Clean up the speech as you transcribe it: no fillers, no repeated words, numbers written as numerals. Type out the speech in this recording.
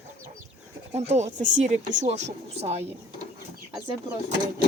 Вон то це сіре пішло, що кусає. А це просто.